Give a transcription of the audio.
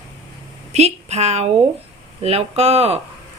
พริกเผา แล้วก็